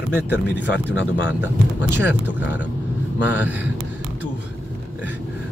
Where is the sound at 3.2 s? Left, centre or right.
Left.